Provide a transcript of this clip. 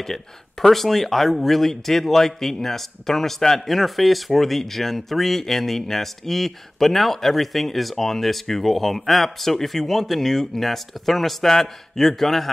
It. Personally, I really did like the Nest thermostat interface for the Gen 3 and the Nest E, but now everything is on this Google Home app. So if you want the new Nest thermostat, you're gonna